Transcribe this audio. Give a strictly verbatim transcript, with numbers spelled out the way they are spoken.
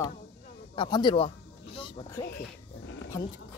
야, 반대로 와. 씨발, 크랭크. 반.